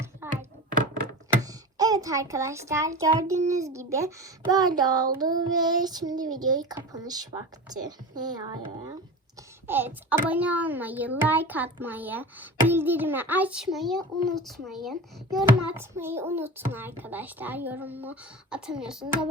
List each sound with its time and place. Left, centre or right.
0.2 s thunk: centre
1.5 s a child's voice: centre
9.6 s a child's voice: centre